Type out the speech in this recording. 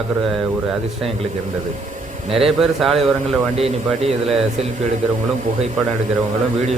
பார்க்குற ஒரு அதிர்ஷ்டம் எங்களுக்கு இருந்தது. நிறைய பேர் சாலை ஓரங்களில் வண்டியை நிப்பாட்டி இதில் செல்ஃபி எடுக்கிறவங்களும் புகைப்படம் எடுக்கிறவங்களும் வீடியோ.